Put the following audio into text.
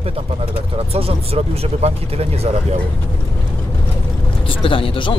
Pytam pana redaktora, co rząd zrobił, żeby banki tyle nie zarabiały? To jest pytanie do rządu.